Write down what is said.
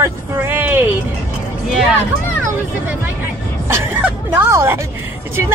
Fourth grade. Yeah. Come on, Elizabeth. No, she's